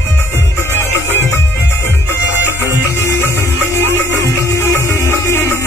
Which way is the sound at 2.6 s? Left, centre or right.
Left.